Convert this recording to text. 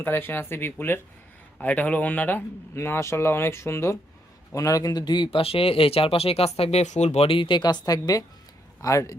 Collection আছে বিপুলের। আর এটা হলো ওনারা, মাশাআল্লাহ অনেক সুন্দর। ওনারা কিন্তু দুই পাশে, এই চারপাশে কাজ থাকবে, ফুল বডিতে কাজ থাকবে। আর